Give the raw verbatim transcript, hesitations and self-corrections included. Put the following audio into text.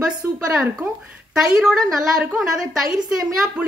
சூப்பராக இருக்கும். தயிரோட நல்லா இருக்கும். ஆனால் அது தயிர் சேமியா புளி.